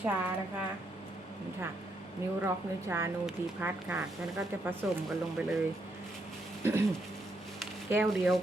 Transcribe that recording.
ชานะคะ นี่ค่ะ นิ้วร็อกนิ้วชานูทีพัทค่ะฉันก็จะผสมกันลงไปเลย แก้วเดียว